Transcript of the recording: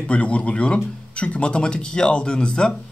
Böyle vurguluyorum? Çünkü matematik 2'yi aldığınızda